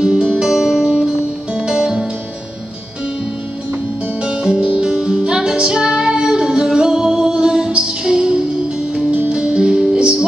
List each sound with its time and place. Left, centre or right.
0.0 s music: centre
4.2 s music: right
8.9 s music: right